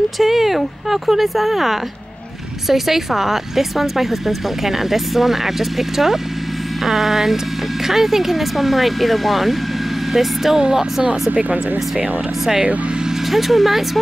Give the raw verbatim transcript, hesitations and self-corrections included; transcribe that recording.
Too. How cool is that? So, so far, this one's my husband's pumpkin and this is the one that I've just picked up. And I'm kind of thinking this one might be the one. There's still lots and lots of big ones in this field, so potential we might swap.